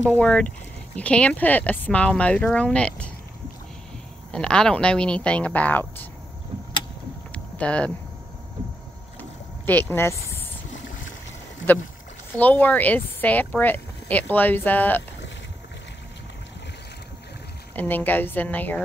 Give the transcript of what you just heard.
Board. You can put a small motor on it, and I don't know anything about the thickness. The floor is separate. It blows up and then goes in there.